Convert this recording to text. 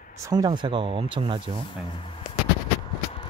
성장세가 엄청나죠. 예.